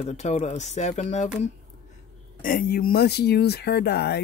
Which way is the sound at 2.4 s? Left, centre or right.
Left.